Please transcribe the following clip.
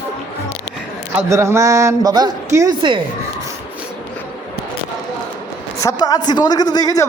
আব্দুর রহমান বাবা, কি হয়েছে? স্যার তো আছি, তোমাদেরকে তো দেখে যাব।